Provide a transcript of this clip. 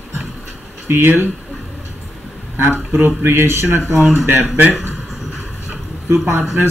PL appropriation account debit to partners.